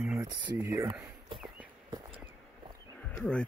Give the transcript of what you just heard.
Let's see here. Right.